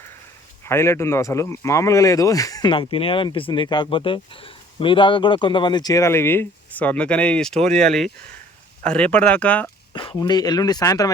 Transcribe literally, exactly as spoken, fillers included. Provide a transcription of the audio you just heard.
Highlight ఉందో అసలు, మామూలుగా లేదు. నాకు తినేయాలనిపిస్తుంది, కాకపోతే మీ దాకా కూడా కొంతమంది చేరాలి ఇవి. సో అందుకనే ఇవి స్టోర్ చేయాలి. రేపటిదాకా ఉండి ఎల్లుండి సాయంత్రం.